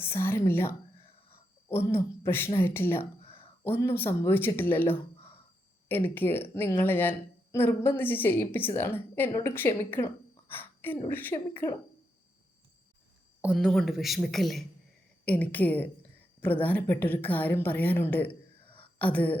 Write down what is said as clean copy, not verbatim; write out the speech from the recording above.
സാരമില്ല, ഒന്നും പ്രശ്നമായിട്ടില്ല, ഒന്നും സംഭവിച്ചിട്ടില്ലല്ലോ. എനിക്ക് നിങ്ങളെ ഞാൻ നിർബന്ധിച്ച് ചെയ്യിപ്പിച്ചതാണ്. എന്നോട് ക്ഷമിക്കണം, എന്നോട് ക്ഷമിക്കണം. ഒന്നുകൊണ്ട് വിഷമിക്കല്ലേ. എനിക്ക് പ്രധാനപ്പെട്ടൊരു കാര്യം പറയാനുണ്ട്. അത്.